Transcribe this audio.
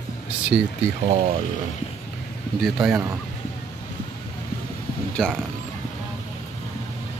City Hall. Dito yan, oh. Diyan.